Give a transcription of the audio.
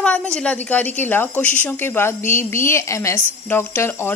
में जिलाधिकारी की लाख कोशिशों के बाद भी BAMS doctor और।